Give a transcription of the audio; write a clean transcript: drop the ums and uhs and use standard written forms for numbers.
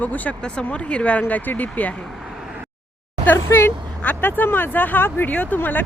बघू शकता, समोर हिरव्या रंगाची डीपी आहे. तर फ्रेंड, आताचा माझा हा व्हिडिओ तुम्हाला